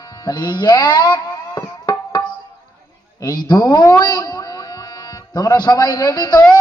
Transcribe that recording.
তাহলে এই এক, এই দুই, তোমরা সবাই রেডি তো?